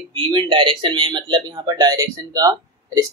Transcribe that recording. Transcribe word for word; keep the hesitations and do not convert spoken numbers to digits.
Given direction में, मतलब यहाँ पर डायरेक्शन का।